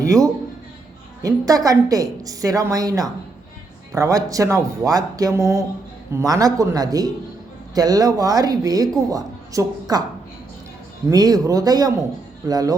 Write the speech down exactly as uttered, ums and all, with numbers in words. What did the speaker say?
మరియు ఇంతకంటే స్థిరమైన ప్రవచన వాక్యము మనకున్నది. తెల్లవారి వేకువ చుక్క మీ హృదయములలో.